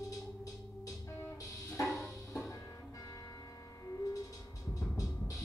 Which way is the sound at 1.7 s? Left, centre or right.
Left.